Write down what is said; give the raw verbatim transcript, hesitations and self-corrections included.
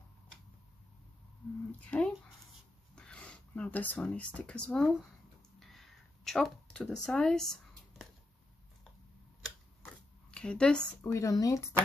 Okay, now this one is thick as well. Chop to the size. Okay, this we don't need.